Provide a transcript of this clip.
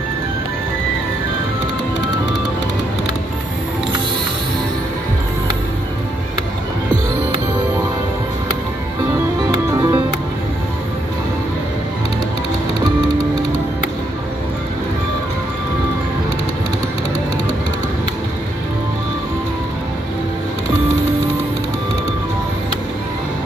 (no speech)